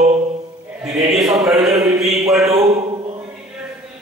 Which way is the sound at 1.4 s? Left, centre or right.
Centre.